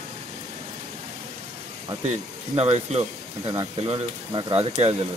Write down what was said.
అతి చిన్న వయసులో, అంటే నాకు తెలియదు, నాకు రాజకీయాలు తెలియదు.